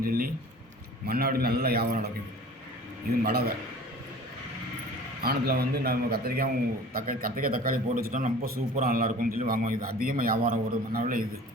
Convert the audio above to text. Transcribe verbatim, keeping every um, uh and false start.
சொல்லி மன்னார்குடியில் நல்லா வியாபாரம் நடக்குது. இது மடவை ஆணத்தில் வந்து நம்ம கத்திரிக்காயும் தக்காளி கத்திரிக்காய் தக்காளி போட்டு வச்சுட்டோம்னா ரொம்ப சூப்பராக நல்லாயிருக்கும்னு சொல்லி வாங்குவோம். இது அதிகமாக வியாபாரம் ஓடுறது மன்னார்குடியில் இது.